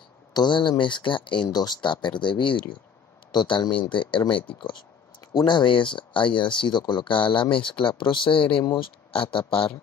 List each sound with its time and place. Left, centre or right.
0.3 s speech: left
1.5 s speech: left
1.8 s speech: left
3.3 s speech: left
3.9 s speech: left
5.3 s speech: left